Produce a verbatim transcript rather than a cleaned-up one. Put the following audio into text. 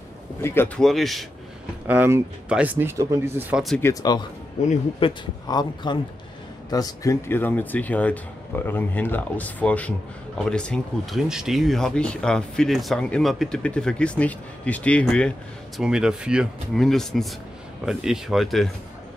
Obligatorisch. Ähm, weiß nicht, ob man dieses Fahrzeug jetzt auch ohne Hubbett haben kann. Das könnt ihr dann mit Sicherheit bei eurem Händler ausforschen. Aber das hängt gut drin. Stehhöhe habe ich. Äh, viele sagen immer, bitte, bitte vergiss nicht die Stehhöhe. zwei Meter vier mindestens, weil ich heute